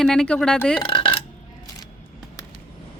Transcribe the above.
நினைக்கக்கூடாது.